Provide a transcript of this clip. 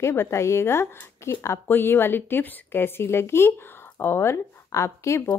के बताइएगा कि आपको ये वाली टिप्स कैसी लगी और आपके।